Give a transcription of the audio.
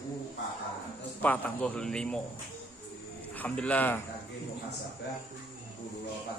45. Alhamdulillah. Kangge muhasabah kula.